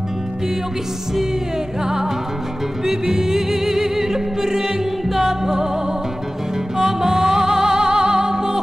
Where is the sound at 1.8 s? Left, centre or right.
Centre.